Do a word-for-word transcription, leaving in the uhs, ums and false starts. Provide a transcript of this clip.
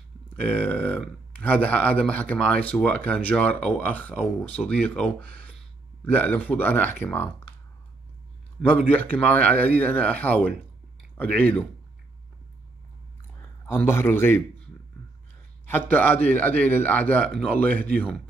آه هذا هذا ما حكى معي، سواء كان جار أو أخ أو صديق أو لا، المفروض أنا أحكي معه. ما بده يحكي معي، على القليل أنا أحاول أدعي له عن ظهر الغيب، حتى أدعي أدعي للأعداء إنه الله يهديهم.